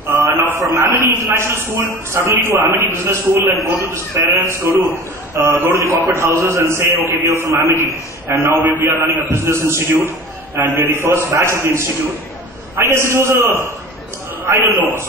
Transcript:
Now from Amity International School, suddenly to Amity Business School, and go to the parents, go to the corporate houses and say, okay, we are from Amity, and now we are running a business Institute, and we are the first batch of the Institute. I guess it was a, I don't know.